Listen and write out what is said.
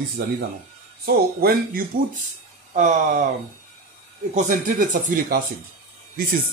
This is an ethanol. So when you put concentrated sulfuric acid, this is